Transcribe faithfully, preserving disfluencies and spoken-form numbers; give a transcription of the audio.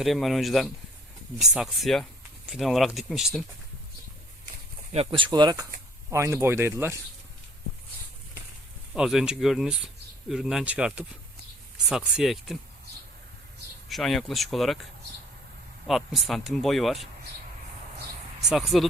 Ben önceden bir saksıya fidan olarak dikmiştim. Yaklaşık olarak aynı boydaydılar. Az önce gördüğünüz üründen çıkartıp saksıya ektim. Şu an yaklaşık olarak altmış santim boyu var. Saksıda.